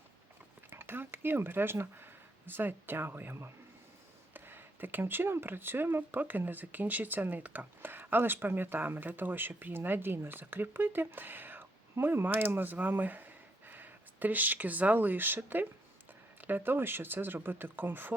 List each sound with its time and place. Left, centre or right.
0.7 s speech: right
4.4 s speech: right